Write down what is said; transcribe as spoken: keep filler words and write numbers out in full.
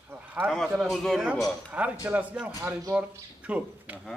Har Hammasini o'z o'rni bor. Har ikkalasiga ham xaridor ko'p. Aha.